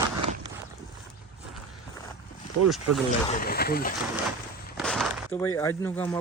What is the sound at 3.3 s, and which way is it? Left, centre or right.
Speech, left.